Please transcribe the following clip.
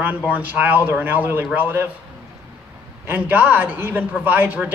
Unborn child or an elderly relative. And God even provides